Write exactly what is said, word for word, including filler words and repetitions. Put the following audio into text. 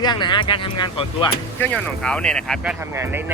รื่องนะฮะการทำงานของตัวเครื่องยนต์ของเขาเนี่ยนะครับก็ทำงานได้